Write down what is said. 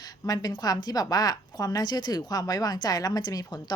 มันเป็นความที่แบบว่าความน่าเชื่อถือความไว้วางใจแล้วมันจะมีผลต่อ